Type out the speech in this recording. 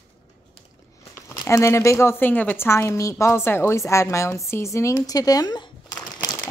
And then a big old thing of Italian meatballs. I always add my own seasoning to them.